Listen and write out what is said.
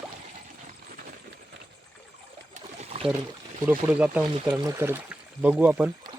तर पुढं पुढं जाता मित्रांनो, तर बघू आपण.